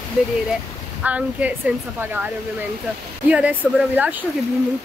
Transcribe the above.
vedere anche senza pagare ovviamente. Io adesso però vi lascio che vi